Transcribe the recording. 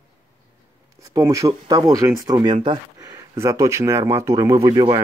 С помощью того же инструмента, заточенной арматуры, мы выбиваем.